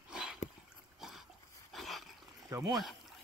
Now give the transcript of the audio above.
Come on.